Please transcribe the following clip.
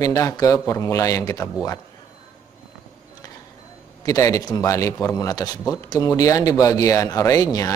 Pindah ke formula yang kita buat. Kita edit kembali formula tersebut. Kemudian di bagian array-nya